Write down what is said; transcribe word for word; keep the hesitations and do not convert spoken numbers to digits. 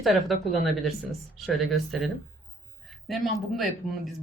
Tarafı da kullanabilirsiniz. Şöyle gösterelim. Neriman, bunun da yapımını biz